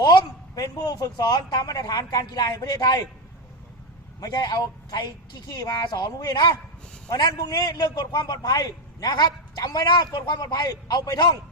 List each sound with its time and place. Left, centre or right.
0.0 s a sound: left
0.8 s a man's voice: left
4.2 s a man's voice: left